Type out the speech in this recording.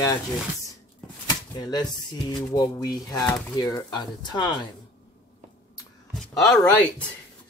Gadgets, and let's see what we have here at a time. All right.